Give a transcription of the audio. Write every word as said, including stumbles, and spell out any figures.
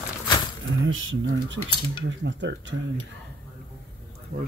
This is nine sixteen. Where's my thirteen? Where's